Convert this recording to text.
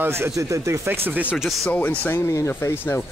The effects of this are just so insanely in your face now.